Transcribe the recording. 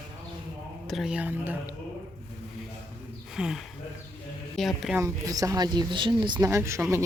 Троянда. Я прям взагалі вже не знаю, що мені.